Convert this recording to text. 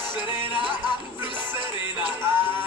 Serena, Blu Serena.